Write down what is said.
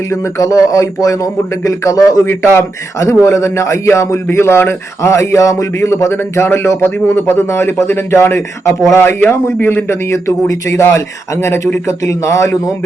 നിന്ന് ഖളാ ആയി പോയ നോമ്പുണ്ടെങ്കിൽ ഖളാ വീട്ടാം. അതുപോലെ തന്നെ അയ്യാമുൽ ബീളാണ്. ആ അയ്യാമുൽ ബീള് 15 ആണല്ലോ, 13, 14, 15 ആണ്. അപ്പോൾ ആ അയ്യാമുൽ ബീളിന്റെ നിയ്യത്ത് കൂടി ചെയ്താൽ അങ്ങനെ ചുരുക്കത്തിൽ 4 നോമ്പ്.